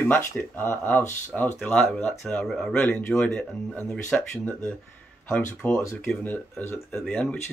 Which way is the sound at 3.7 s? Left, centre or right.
Centre.